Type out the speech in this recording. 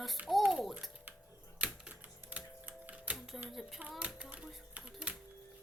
옷! 좀 이제 평화롭게 하고 싶거든?